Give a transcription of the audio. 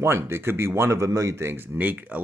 One, there could be one of a million things.